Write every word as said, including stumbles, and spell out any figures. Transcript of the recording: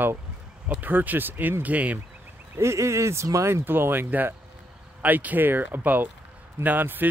A purchase in-game. It, it's mind-blowing that I care about non-physical.